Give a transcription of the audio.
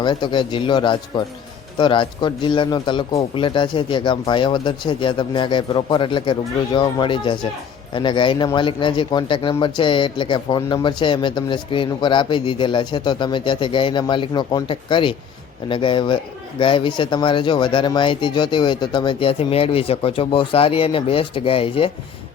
આવે તો કે જિલ્લો રાજકોટ. તો રાજકોટ જિલ્લાનો તાલુકો ઉપલેટા છે, ત્યાં ગામ ભાયાવદર છે, ત્યાં તમને આ ગાય પ્રોપર એટલે કે રૂબરૂ જોવા મળી જશે. અને ગાયના માલિકના જે કોન્ટેક્ટ નંબર છે, એટલે કે ફોન નંબર છે, એ મેં તમને સ્ક્રીન ઉપર આપી દીધેલા છે. તો તમે ત્યાંથી ગાયના માલિકનો કોન્ટેક્ટ કરી અને ગાય વિશે તમારે જો વધારે માહિતી જોતી હોય તો તમે ત્યાંથી મેળવી શકો છો. બહુ સારી અને બેસ્ટ ગાય છે.